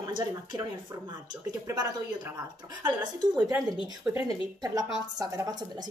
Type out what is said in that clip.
Mangiare i maccheroni al formaggio, che ti ho preparato io tra l'altro. Allora, se tu vuoi prendermi per la pazza della